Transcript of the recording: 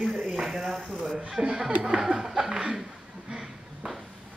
И ганаб ца баш.